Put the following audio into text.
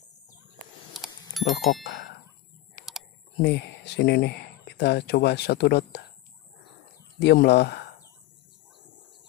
Belkok. Nih, sini nih. Kita coba satu dot. Diamlah.